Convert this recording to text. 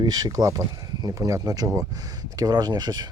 Вищий клапан, непонятно чого. Таке враження, щось.